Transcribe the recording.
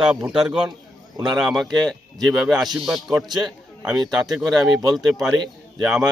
ভোটারগণ ওনারা আমাকে যেভাবে আশীর্বাদ করছে, আমি তাতে করে আমি বলতে পারি যে আমার।